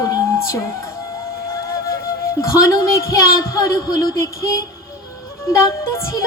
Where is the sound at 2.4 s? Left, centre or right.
Left.